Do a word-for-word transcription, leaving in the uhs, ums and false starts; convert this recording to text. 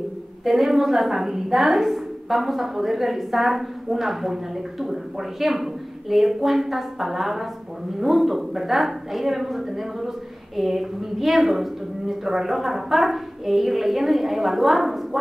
Tenemos las habilidades, vamos a poder realizar una buena lectura. Por ejemplo, leer cuántas palabras por minuto, ¿verdad? Ahí debemos de tener nosotros eh, midiendo nuestro, nuestro reloj a la par e ir leyendo y a evaluarnos.